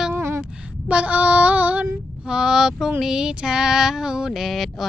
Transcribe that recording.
งบังอ่อน พอพรุ่งนี้เช้าแดดอ่อน